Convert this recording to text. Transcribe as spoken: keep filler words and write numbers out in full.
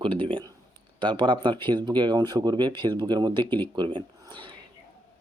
করে দিবেন। তারপর আপনার Facebook account show করবে, ফেসবুকের মধ্যে ক্লিক করবেন।